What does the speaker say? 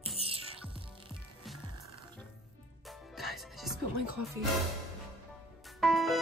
Guys, I just spilled my coffee.